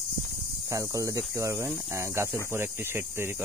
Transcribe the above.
খেয়াল করলে দেখতে পারবেন গাছের উপর একটি শেড তৈরি করা।